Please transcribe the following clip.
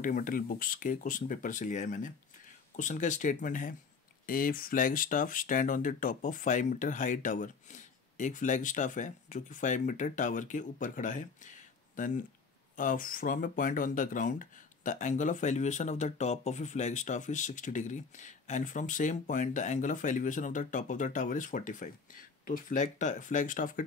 Material books के question paper से लिया है मैंने। क्वेश्चन का स्टेटमेंट है, a flag staff stand on the top of 5 meter high tower. एक फ्लैग स्टाफ है जो कि 5 मीटर टावर के ऊपर खड़ा है। Then from a point on the ground the angle of elevation of the top of a flag staff is 60 degree and from same point the angle of elevation of the top of the tower is 45। तो flag staff के